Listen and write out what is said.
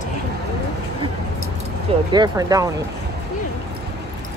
Feel different, don't it? Yeah.